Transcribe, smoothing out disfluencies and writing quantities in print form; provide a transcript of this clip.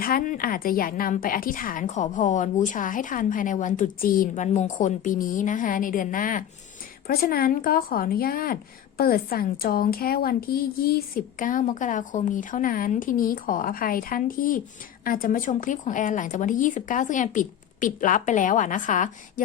ท่านอาจจะอยากนำไปอธิษฐานขอพรบูชาให้ทันภายในวันตรุษจีน วันมงคลปีนี้นะคะในเดือนหน้า เพราะฉะนั้นก็ขออนุญาตเปิดสั่งจองแค่วันที่ 29 มกราคมนี้เท่านั้น ทีนี้ขออภัยท่านที่อาจจะมาชมคลิปของแอนหลังจากวันที่ 29 ซึ่งแอนปิดรับไปแล้วอะนะคะ